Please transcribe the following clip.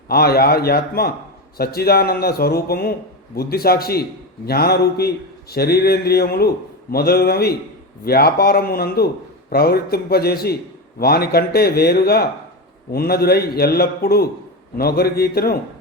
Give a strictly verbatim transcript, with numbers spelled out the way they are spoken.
ఆ యా యాత్మ సచ్చిదానంద స్వరూపము, బుద్ధిసాక్షి, జ్ఞానరూపి, శరీరేంద్రియములు మొదలైనవి వ్యాపారమునందు ప్రవర్తింపజేసి వానికంటే వేరుగా ఉన్నదుడై ఎల్లప్పుడూ నొకరికీతను.